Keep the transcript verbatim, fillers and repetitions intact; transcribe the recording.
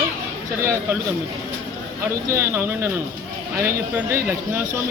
సరిగా కళ్ళు కనిపించాయి. అడిగితే ఆయన అవునండి అన్నాను. ఆయన ఏం చెప్పారంటే, లక్ష్మీనారాయణ స్వామి.